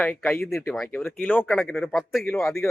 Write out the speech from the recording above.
കൈ നീട്ടി വാങ്ങിക്കുക. ഒരു കിലോ കണക്കിന് ഒരു 10 കിലോ അധികം.